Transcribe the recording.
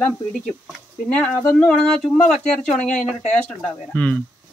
പിടിക്കും. പിന്നെ അതൊന്നും ഉണങ്ങാ ചുമ്മാ പച്ചയിറച്ചി ഉണങ്ങിയാൽ അതിനൊരു ടേസ്റ്റ് ഉണ്ടാവുകയില്ല.